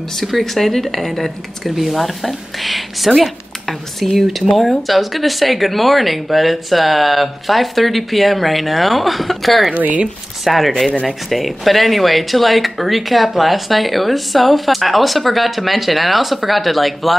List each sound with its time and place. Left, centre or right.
0.3 s speech: centre
9.8 s speech: right
10.4 s speech: centre